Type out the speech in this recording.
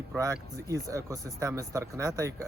Проект із екосистеми Starknet.